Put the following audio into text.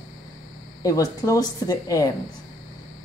It was close to the end.